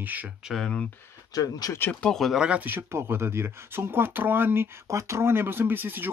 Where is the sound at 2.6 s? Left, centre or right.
Right.